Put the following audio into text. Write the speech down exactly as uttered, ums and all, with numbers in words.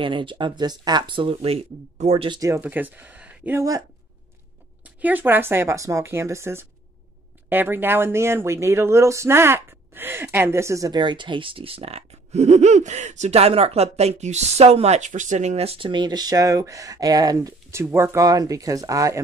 Advantage of this absolutely gorgeous deal, because you know what? Here's what I say about small canvases. Every now and then we need a little snack, and this is a very tasty snack. So Diamond Art Club, thank you so much for sending this to me to show and to work on, because I am